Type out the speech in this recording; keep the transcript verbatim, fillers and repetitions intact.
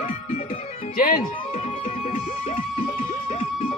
Change.